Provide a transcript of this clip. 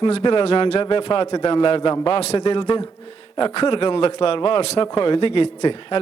Biraz önce vefat edenlerden bahsedildi. Kırgınlıklar varsa koydu gitti.